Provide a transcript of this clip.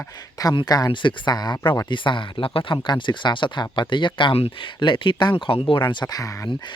ทำการศึกษาประวัติศาสตร์ แล้วก็ทำการศึกษาสถาปัตยกรรม และที่ตั้งของโบราณสถาน